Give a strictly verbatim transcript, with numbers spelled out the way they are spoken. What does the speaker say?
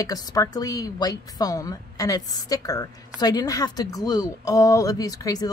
Like a sparkly white foam, and it's sticker. So I didn't have to glue all of these crazy